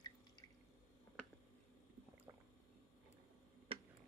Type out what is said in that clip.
(no speech)